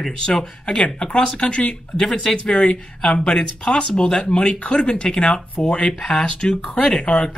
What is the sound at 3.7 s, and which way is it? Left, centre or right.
Speech, left.